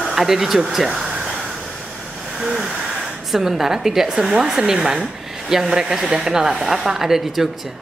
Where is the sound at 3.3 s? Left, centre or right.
Centre.